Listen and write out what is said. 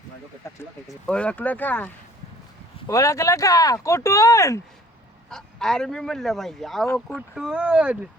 ओळखलं का? ओळखलं का? कुठून? आर्मी म्हणलं पाहिजे. अहो, कुठून?